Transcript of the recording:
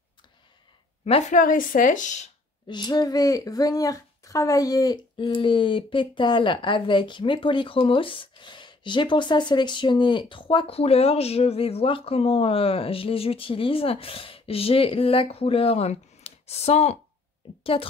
Ma fleur est sèche. Je vais venir travailler les pétales avec mes polychromos. J'ai pour ça sélectionné trois couleurs. Je vais voir comment je les utilise. J'ai la couleur 180.